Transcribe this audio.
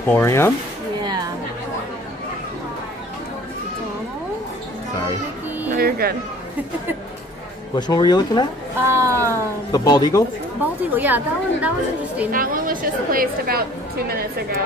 Emporium. Yeah. Donald. Sorry. No, you're good. Which one were you looking at? The bald eagle? Bald eagle, yeah, that one's interesting. That one was just placed about 2 minutes ago.